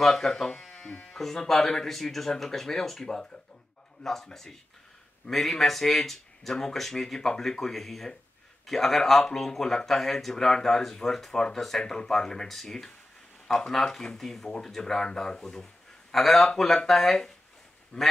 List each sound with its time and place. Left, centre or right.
0.0 s a man's voice: centre
17.9 s quack: left